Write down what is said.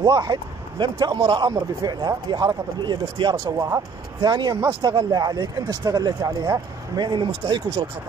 واحد، لم تأمر أمر بفعلها، هي حركة طبيعية باختياره سواها. ثانيا، ما استغلها عليك، أنت استغليت عليها، ما يعني أنه مستحيل يكون شغلك خطأ.